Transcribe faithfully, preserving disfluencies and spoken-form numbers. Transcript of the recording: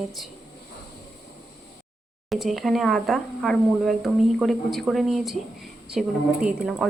নিয়েছি। এই যে এখানে আদা আর মূলো একদম মিহি করে কুচি করে নিয়েছি, সেগুলোকে দিয়ে দিলাম।